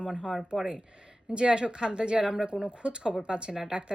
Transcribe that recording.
হওয়ার পরে যে আসলে খালেদা জিয়ার আমরা কোনো খোঁজ খবর পাচ্ছি না। ডাক্তার।